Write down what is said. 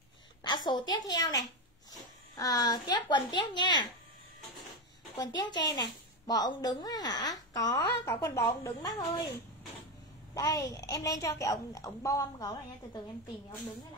Mã số tiếp theo này. Tiếp quần tiếp nha. Quần tiếp cho em này. Bò ông đứng á hả? Có quần bò ông đứng bác ơi. Đây, em lên cho cái ống bom gấu này nha, từ từ em tìm cái ống đứng này.